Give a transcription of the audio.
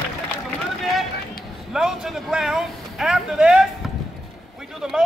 A little bit low to the ground. After this, we do the